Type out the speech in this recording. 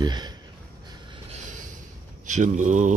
चलो।